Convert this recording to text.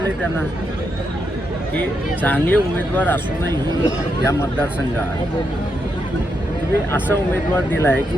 त्यांना की चांगले उमेदवार असूनही या मतदारसंघात तुम्ही असा उमेदवार दिला आहे की.